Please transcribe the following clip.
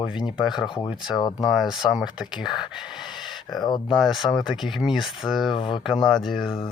Вінніпег рахується одна із самих таких міст в Канаді.